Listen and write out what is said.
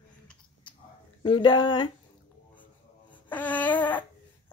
You done?